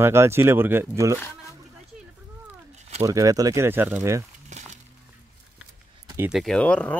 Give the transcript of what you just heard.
Me acaba el chile porque yo lo... Porque Beto le quiere echar también. Y te quedó rojo.